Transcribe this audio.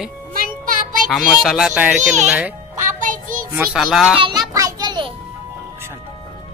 हा मसाला तयार केलेला आहे. मसाला. पाहिजे. शांत.